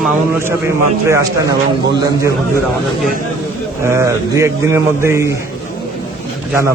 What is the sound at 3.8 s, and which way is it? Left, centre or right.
Speech, centre.